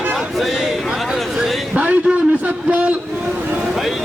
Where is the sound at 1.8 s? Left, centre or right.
Right.